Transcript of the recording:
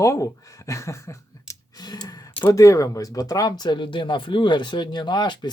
Подивимось, бо Трамп — це людина флюгер, сьогодні наш,